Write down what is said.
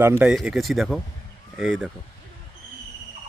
প্ল্যানটা এঁকেছি, দেখো, এই দেখো।